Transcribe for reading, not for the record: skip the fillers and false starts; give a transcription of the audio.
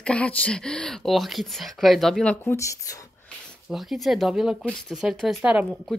Skače Lokica koja je dobila kućicu. Lokica je dobila kućicu, sad to je stara kućica.